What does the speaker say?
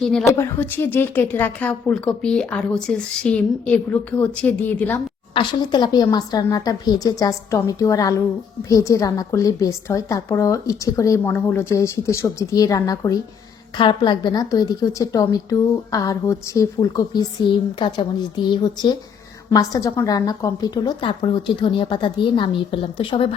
নিলাম। এবার হচ্ছে যে কেটে রাখা ফুলকপি আর হচ্ছে শিম, এগুলোকে হচ্ছে দিয়ে দিলাম। আসলে তেলাপিয়া মাছ রান্নাটা ভেজে জাস্ট টমেটো আর আলু ভেজে রান্না করলে বেস্ট হয়। তারপরও ইচ্ছে করে মনে হলো যে শীতের সবজি দিয়ে রান্না করি, খারাপ লাগবে না। তো এদিকে হচ্ছে টমেটো আর হচ্ছে ফুলকপি, সিম, কাঁচামরিচ দিয়ে হচ্ছে মাছটা যখন রান্না কমপ্লিট হলো, তারপরে হচ্ছে ধনিয়া পাতা দিয়ে নামিয়ে ফেললাম। তো সবাই।